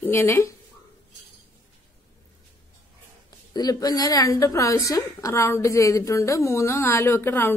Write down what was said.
ഇങ്ങനെ ഇതിലിപ്പോ ഞാൻ 2 പ്രാവശ്യം റൗണ്ട് ചെയ്തിട്ടുണ്ട്. 3ഓ 4 ഒക്കെ റൗണ്ട്.